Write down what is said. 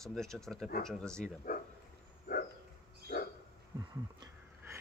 84. Počeo da zidam.